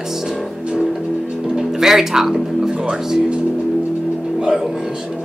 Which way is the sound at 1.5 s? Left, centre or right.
Centre.